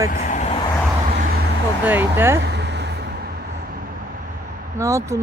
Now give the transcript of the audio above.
Podejdę. No tu.